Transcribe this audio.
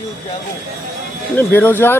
नहीं, बेरोजगार।